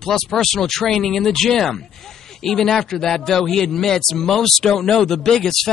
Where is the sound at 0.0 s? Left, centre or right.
Centre.